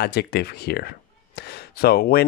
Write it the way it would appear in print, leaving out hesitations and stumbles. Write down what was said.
Adjective here. So when